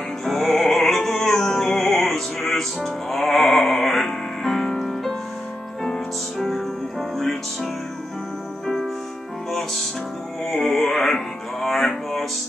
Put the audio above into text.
And all the roses dying. It's you must go and I must.